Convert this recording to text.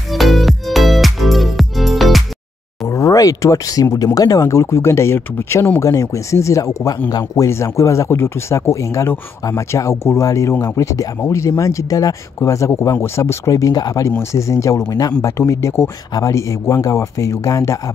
Right, tuba tusimbudde. Muganda wange, oli ku Uganda YouTube channel. Muganda wange, kwensinziira okuba nga nkuweereza, nkwebazako gy'otuusaako engalo amakya og'olwaleero nga nkuleetedde amawulire mangi ddala. Kwebazako kuba nga osubscribinga. Abali mu nsi ez'enjawulo mwena mbatumiddeko, abali eggwanga waffe Uganda.